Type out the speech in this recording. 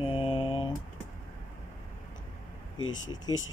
Kissy, kissy.